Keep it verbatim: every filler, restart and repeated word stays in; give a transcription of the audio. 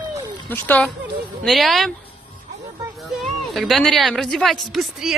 Ну что, ныряем? Тогда ныряем. Раздевайтесь быстрее.